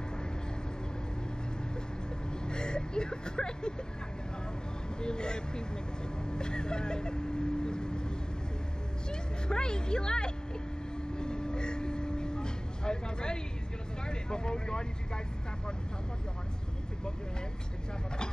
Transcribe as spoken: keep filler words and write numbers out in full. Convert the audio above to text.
You're praying. Dear Lord, please make it safe on this ride. Please make it safe. She's praying, Eli. All right, ready? He's gonna start it. Before we go, I need you guys to tap on tap on your harnesses for me. Take both your hands and tap on.